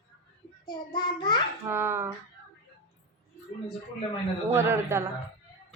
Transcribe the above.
हा. सोन्याचं पुढल्या महिन्यात. ओरड त्याला.